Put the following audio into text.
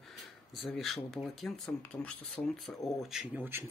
Завешала полотенцем, потому что солнце очень-очень.